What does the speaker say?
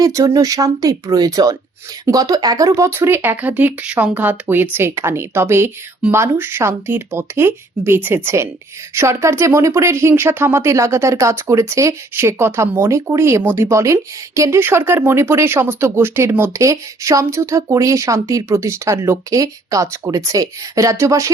জন্য শান্তির প্রয়োজন। গত 11 বছরে একাধিক সংঘাত হয়েছে এখানে, তবে মানুষ শান্তির পথে বেছেছেন। সরকার যে মণিপুরের হিংসা থামাতে লাগাতার কাজ করেছে, সে কথা মনে করিয়ে মোদী বলেন, কেন্দ্রীয় সরকার মণিপুরের সমস্ত গোষ্ঠীর মধ্যে সমঝোতা করিয়ে শান্তির প্রতিষ্ঠার লক্ষ্যে কাজ করেছে। রাজ্যবাসী।